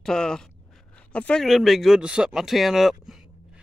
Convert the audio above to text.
I figured it'd be good to set my tent up.